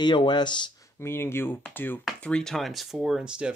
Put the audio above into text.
AOS, meaning you do 3 times 4 instead of